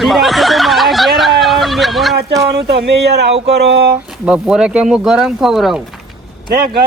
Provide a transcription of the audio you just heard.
રાતે તો મારા ઘેર આયા, મહેમાન આચવાનું, તમે યાર આવું કરો. બપોરે કે હું ગરમ ખવડાવું. લે.